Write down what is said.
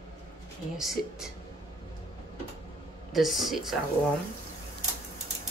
And you sit. The seats are warm.